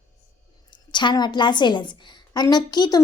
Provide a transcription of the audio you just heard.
छान वाटला असेलच आणि नक्की तुम्ही.